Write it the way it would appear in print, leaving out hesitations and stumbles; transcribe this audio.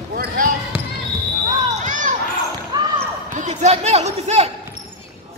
Look at Zach now. Look at Zach.